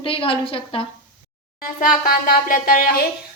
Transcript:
घालू शकता. असा कांदा आपल्या तळला आहे.